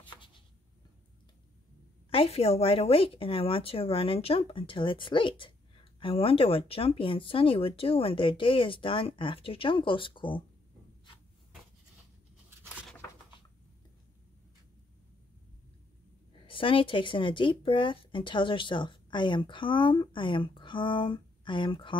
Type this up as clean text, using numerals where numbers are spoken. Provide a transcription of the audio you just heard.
I feel wide awake and I want to run and jump until it's late. I wonder what Jumpy and Sunny would do when their day is done after jungle school. Sunny takes in a deep breath and tells herself, I am calm, I am calm, I am calm.